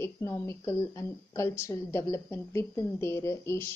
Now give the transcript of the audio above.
Economical and cultural development within their Asia.